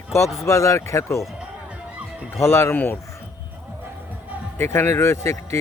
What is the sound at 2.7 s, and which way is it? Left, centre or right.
Speech, left.